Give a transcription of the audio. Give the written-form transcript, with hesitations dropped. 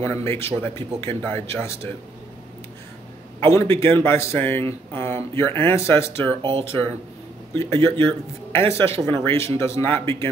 Want to make sure that people can digest it. I want to begin by saying your ancestor altar, your ancestral veneration does not begin.